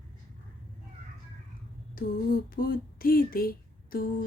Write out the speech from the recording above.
तू बुद्धी दे, तू.